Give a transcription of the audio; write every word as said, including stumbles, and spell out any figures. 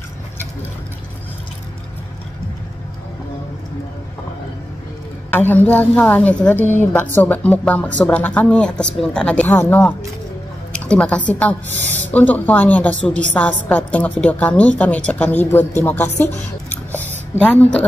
Alhamdulillah kawan, itu tadi bakso mukbang bakso beranak kami atas permintaan Adik Hano. Terima kasih tahu untuk kawan yang dah sudi subscribe tengok video kami, kami ucapkan ribuan terima kasih. Dan untuk